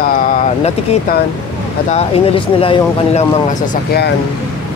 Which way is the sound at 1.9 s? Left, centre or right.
Left.